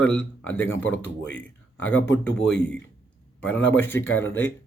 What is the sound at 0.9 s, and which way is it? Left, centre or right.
Speech, left.